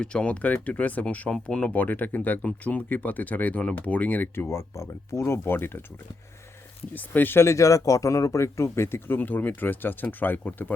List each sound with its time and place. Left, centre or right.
0.0 s speech: centre
4.4 s speech: left
6.9 s speech: left
7.4 s speech: left